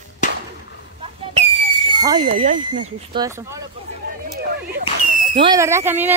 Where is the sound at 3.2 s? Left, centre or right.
Centre.